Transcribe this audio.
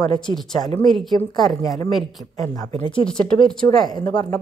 പോലെ ചിരിച്ചാലും മരിക്കും, കരഞ്ഞാലും മരിക്കും. എന്നാൽ പിന്നെ ചിരിച്ചിട്ട് മരിച്ചൂടെ എന്ന് പറഞ്ഞ.